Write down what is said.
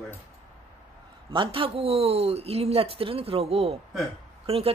거예요? 많다고 일루미나티들은 그러고 네. 그러니까.